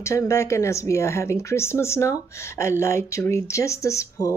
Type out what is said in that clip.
Time back, and as we are having Christmas now, I like to read just this poem.